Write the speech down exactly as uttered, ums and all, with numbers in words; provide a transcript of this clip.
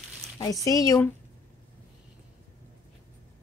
I see you.